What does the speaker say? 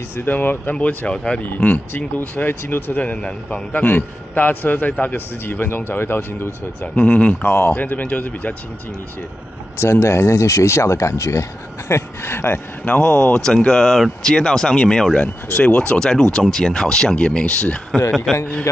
实丹波桥它离京都车在京都车站的南方，大概搭车再搭个十几分钟才会到京都车站。但这边就是比较亲近一些。真的，那些学校的感觉。哎，然后整个街道上面没有人，所以我走在路中间好像也没事。对，你看应该。